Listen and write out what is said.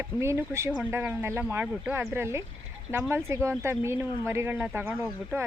ಮೀನು ಕೃಷಿ ಹೊಂಡಗಳನ್ನೆಲ್ಲ ಮಾಡಿಬಿಟ್ಟು ಅದರಲ್ಲಿ ನಮ್ಮಲ್ಲಿ ಸಿಗುವಂಥ ಮೀನು ಮರಿಗಳನ್ನ ತಗೊಂಡು ಹೋಗ್ಬಿಟ್ಟು.